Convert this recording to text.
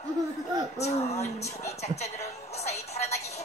천천히 작전으로 무사히 달아나기.